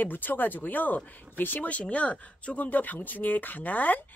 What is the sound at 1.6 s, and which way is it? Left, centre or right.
Speech, left.